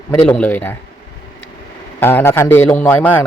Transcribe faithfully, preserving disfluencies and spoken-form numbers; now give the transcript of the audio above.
ไม่ได้ลงเลยนะ อ่านาธานเดย์ลงน้อยมาก